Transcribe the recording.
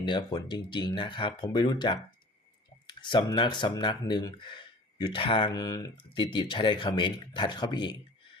เหนือผลจริงๆนะครับ ผมไปรู้จัก สำนักหนึ่ง อยู่ทางติดชายแดนเขมรถัดเข้าไปอีก